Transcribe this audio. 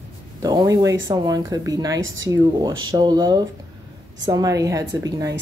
The only way someone could be nice to you or show love, somebody had to be nice.